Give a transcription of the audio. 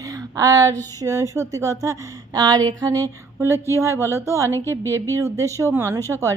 আর সত্যি কথা, আর এখানে হলো কি হয় বলো তো, অনেকে বেবির উদ্দেশ্যেও মানসা করে।